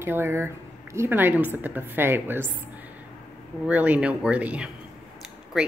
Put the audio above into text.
Even items at the buffet was really noteworthy. Great.